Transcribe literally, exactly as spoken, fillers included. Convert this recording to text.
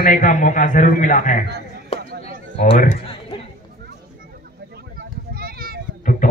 का मौका जरूर मिला है और। तो।